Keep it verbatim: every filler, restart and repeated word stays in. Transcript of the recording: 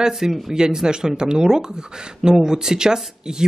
Я не знаю, что они там на уроках, но вот сейчас